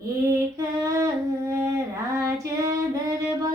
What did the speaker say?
એક રાજ દરબાર.